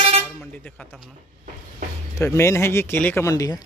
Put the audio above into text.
और मंडी दिखाता हूँ मैं। तो मेन है ये केले का मंडी है।